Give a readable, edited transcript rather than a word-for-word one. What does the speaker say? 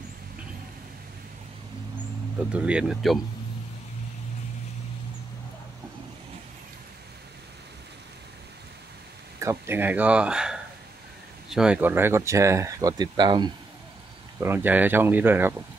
ต้นทุเรียนก็จม ครับยังไงก็ ช่วยกดไลค์กดแชร์กดติดตาม กำลังใจให้ช่องนี้ด้วยครับ